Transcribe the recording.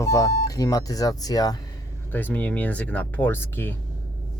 Klimatyzacja. Tutaj zmieniłem język na polski.